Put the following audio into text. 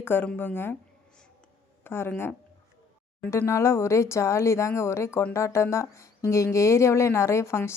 கரும்புங்க. பாருங்கள், 2 நாளாக ஒரே ஜாலி தாங்க, ஒரே கொண்டாட்டம் தான். இங்கே எங்கள் ஏரியாவிலே நிறைய ஃபங்க்ஷன்.